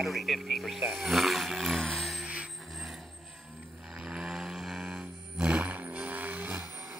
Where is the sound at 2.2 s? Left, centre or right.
Centre.